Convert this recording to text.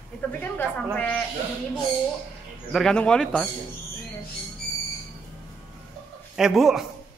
Ya, tapi kan nggak sampai 7.000. Tergantung kualitas. Iya sih. Bu.